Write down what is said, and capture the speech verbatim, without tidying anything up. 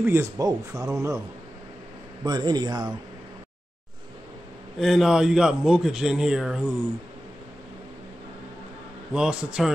Maybe it's both. I don't know. But anyhow. And uh, you got Mokujin here who lost a turn.